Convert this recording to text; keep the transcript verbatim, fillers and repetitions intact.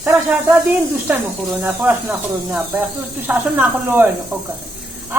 তারা সারাটা দিন দুষ্টামি করো না, পড়াশোনা করো না, আব্বা একটু একটু শাসন না করলেও হয় না। হোক।